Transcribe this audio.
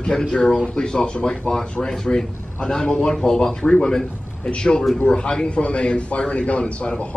Kevin Jarrell and police officer Mike Fox were answering a 911 call about three women and children who were hiding from a man firing a gun inside of a home.